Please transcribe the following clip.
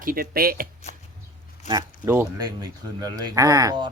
คิดเป๊ะๆนะดู มันเร่งไม่ขึ้นแล้วเร่ง อ่า